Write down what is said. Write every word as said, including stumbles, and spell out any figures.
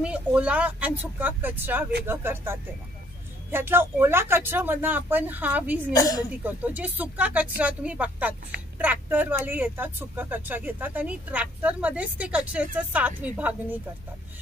तुम्ही ओला आणि सुका कचरा वेगळं करतात तेव्हा ह्यातला ओला कचरामधनं आपण हा वीज निर्मिती करतो. जे सुका कचरा तुम्ही बघतात, ट्रॅक्टरवाले येतात, सुका कचरा घेतात आणि ट्रॅक्टरमध्येच ते कचऱ्याचं सात विभागणी करतात.